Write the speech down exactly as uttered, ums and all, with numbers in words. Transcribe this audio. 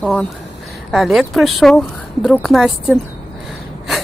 Вон, Олег пришел, друг Настин.